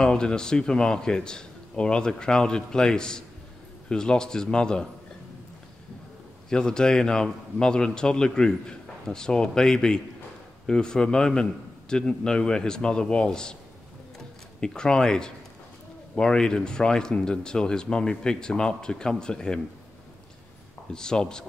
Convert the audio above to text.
In a supermarket or other crowded place who's lost his mother. The other day in our mother and toddler group, I saw a baby who for a moment didn't know where his mother was. He cried, worried and frightened, until his mummy picked him up to comfort him. His sobs